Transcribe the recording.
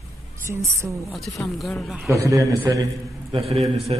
سنسو وقطيفة مجرح. داخلية نسائي، داخلية نسائي.